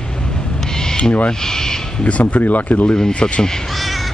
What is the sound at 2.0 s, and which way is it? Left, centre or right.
Speech, left.